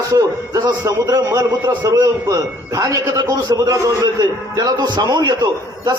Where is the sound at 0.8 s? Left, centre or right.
Right.